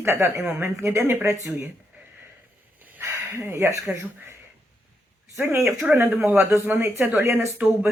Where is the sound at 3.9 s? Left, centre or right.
Right.